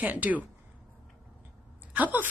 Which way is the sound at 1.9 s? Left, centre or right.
Right.